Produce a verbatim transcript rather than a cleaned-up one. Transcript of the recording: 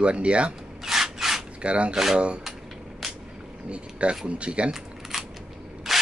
Tujuan dia. Sekarang kalau ini kita kuncikan.